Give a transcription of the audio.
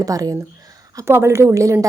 പറയുന്നു. അപ്പോൾ അവളുടെ ഉള്ളിലുണ്ടായ.